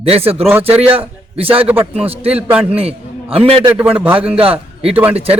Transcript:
దేశ ద్రోహ చర్య. విశాఖపట్నం స్టీల్ ప్లాంట్ని అమ్మేటటువంటి భాగంగా ఇటువంటి చర్య.